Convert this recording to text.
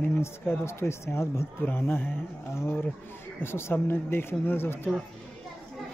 इसका दोस्तों इतिहास बहुत पुराना है। और दोस्तों सामने देखेंगे दोस्तों।